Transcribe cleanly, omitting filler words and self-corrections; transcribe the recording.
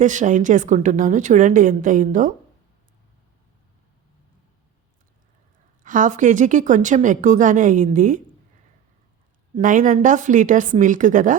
Strain చేసుకుంటున్నాను. చూడండి ఎంత అయిందో. హాఫ్ కేజీకి కొంచెం ఎక్కువగానే అయ్యింది. 9.5 లీటర్స్ మిల్క్ కదా.